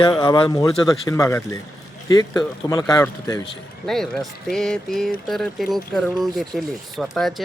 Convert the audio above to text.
मोहोळच्या दक्षिण भागातले ते एक तुम्हाला काय वाटतं त्याविषयी? नाही, रस्ते ते तर त्यांनी करून देतील स्वतःच्या.